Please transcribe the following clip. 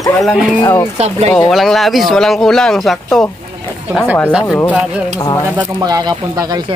Walang sablay. Oh, walang labis, walang kulang, sakto. Wala, oh. Mas maganda kung makakapunta kayo, sir.